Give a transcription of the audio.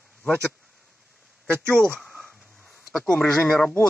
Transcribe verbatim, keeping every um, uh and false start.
Значит, котел в таком режиме работы.